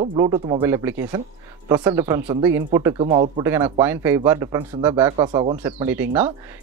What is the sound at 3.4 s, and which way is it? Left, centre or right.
Speech, centre.